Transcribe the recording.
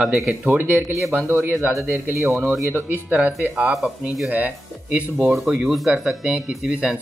अब देखिए थोड़ी देर के लिए बंद हो रही है, ज़्यादा देर के लिए ऑन हो रही है। तो इस तरह से आप अपनी जो है इस बोर्ड को यूज़ कर सकते हैं किसी भी सेंसर।